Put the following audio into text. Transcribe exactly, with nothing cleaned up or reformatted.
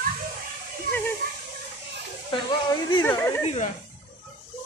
Ora, ira, ira.